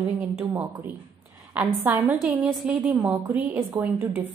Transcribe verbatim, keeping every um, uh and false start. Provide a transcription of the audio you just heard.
Into mercury, and simultaneously the mercury is going to